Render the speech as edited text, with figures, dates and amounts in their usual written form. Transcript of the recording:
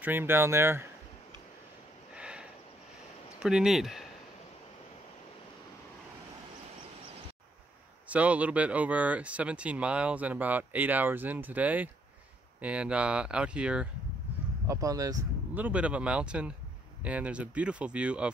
Stream down there. It's pretty neat. So a little bit over 17 miles and about 8 hours in today, and out here up on this little bit of a mountain, and there's a beautiful view of